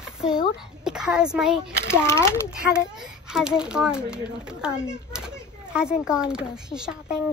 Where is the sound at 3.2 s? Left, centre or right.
Centre.